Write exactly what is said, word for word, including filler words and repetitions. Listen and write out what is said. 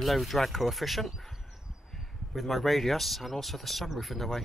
Low drag coefficient with my radius and also the sunroof in the way.